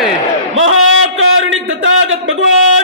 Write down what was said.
महाकारुणिक तथागत भगवान।